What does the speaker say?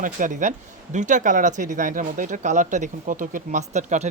একটা ডিজাইন, দুইটা কালার আছে এই ডিজাইনটার মধ্যে। এটার কালারটা দেখুন কত কিউট, মাস্টার্ড কাঠের।